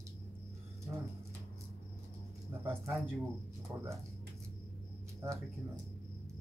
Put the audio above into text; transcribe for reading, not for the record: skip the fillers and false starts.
نفس تنگی بو خورده. فرقی کنه.